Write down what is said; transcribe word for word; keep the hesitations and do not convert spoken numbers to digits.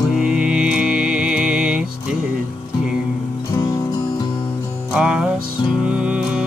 Wasted tears are soon.